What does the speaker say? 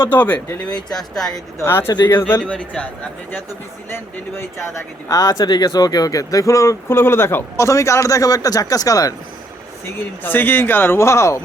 করতে হবে। ডেলিভারি চার্জটা আগে দিতে হবে। আচ্ছা, ঠিক আছে, তাহলে। ডেলিভারি চার্জ আপনি যত পিস নিলেন, ডেলিভারি চার্জ আগে দিবেন। আচ্ছা ঠিক আছে, ওকে ওকে। খুলে খুলে খুলে দেখাও। প্রথমেই কালার দেখাবো একটা ঝাক্কাস colour. Sea green colour. Sea green colour, wow.